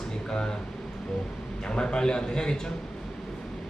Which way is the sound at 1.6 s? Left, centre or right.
Left.